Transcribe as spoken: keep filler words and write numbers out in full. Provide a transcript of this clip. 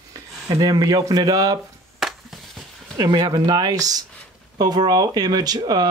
And then we open it up and we have a nice overall image of